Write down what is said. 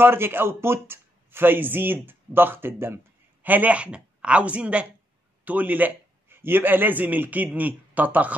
Cardiac output فيزيد ضغط الدم. هل إحنا عاوزين ده؟ تقول لي لا. يبقى لازم ال kidney.